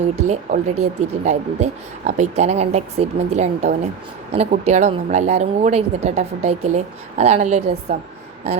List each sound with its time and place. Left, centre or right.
0.2 s speech: right